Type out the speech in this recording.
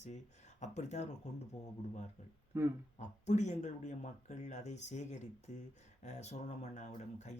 அப்படித்தான் அவர்கள் கொண்டு போக விடுவார்கள். அப்படி எங்களுடைய மக்கள் அதை சேகரித்து சொர்ணமண்ணாவிடம்.